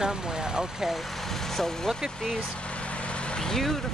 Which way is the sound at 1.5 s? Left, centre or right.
Centre.